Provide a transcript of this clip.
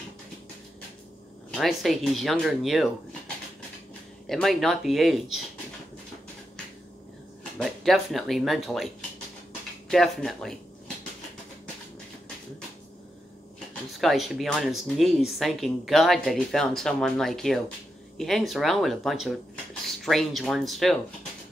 I say he's younger than you. It might not be age, but definitely mentally. Definitely. This guy should be on his knees thanking God that he found someone like you. He hangs around with a bunch of strange ones, too.